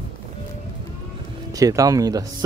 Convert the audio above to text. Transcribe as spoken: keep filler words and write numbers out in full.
铁道迷的。